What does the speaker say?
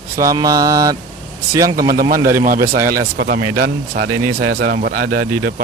Selamat siang teman-teman dari Mabes ALS Kota Medan. Saat ini saya sedang berada di depan.